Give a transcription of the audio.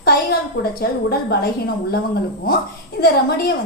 கைகால் குடைச்சல், உடல் பலகீனம் உள்ளவங்களுக்கும் இந்த ரெமடியை.